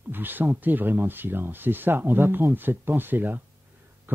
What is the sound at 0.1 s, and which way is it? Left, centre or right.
Speech, right.